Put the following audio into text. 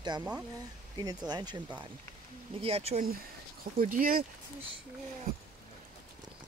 Da mal. Ja. Gehen jetzt rein schön baden. Niki hat schon Krokodil.